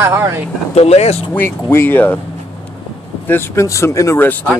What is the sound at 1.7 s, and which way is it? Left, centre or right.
Speech, left.